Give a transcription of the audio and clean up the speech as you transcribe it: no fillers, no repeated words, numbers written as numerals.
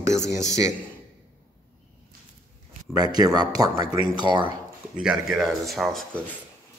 Busy and shit. Back here, I parked my green car. We gotta get out of this house because.